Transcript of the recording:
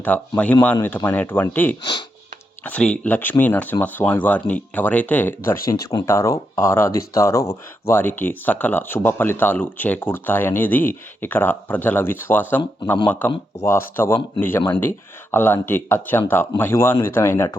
మహిమాన్వితమైనటువంటి శ్రీ లక్ష్మీ నరసింహస్వామి వారిని ఎవరైతే దర్శించుకుంటారో, ఆరాధిస్తారో వారికి సకల శుభ ఫలితాలు చేకూరుతాయనేది ఇక్కడ ప్రజల విశ్వాసం, నమ్మకం, వాస్తవం, నిజమండి. అలాంటి అత్యంత మహిమాన్వితమైనటువంటి.